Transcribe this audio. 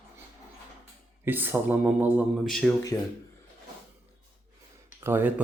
Hiç sallanma mallanma bir şey yok yani. Gayet.